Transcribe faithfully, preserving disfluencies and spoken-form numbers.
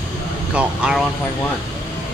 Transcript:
Called R one point one.